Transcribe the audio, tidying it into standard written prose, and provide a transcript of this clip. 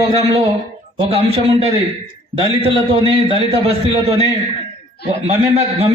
ప్రోగ్రాంలో ఒక అంశం ఉంటుంది, దళితులతోని దళిత బస్తీలతోని.